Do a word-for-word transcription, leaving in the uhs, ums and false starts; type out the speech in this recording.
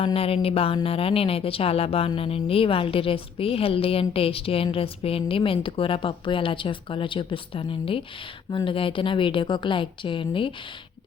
ఉన్నారండి? బాగున్నారా? నేనైతే చాలా బాగున్నానండి. ఇవాళ recipe healthy and tasty అయిన రెసిపీ అండి. మెంతికూర పప్పు ఎలా చేసుకోవాలో చూపిస్తానండి. ముందుగా అయితే నా వీడియోకి ఒక లైక్ చేయండి.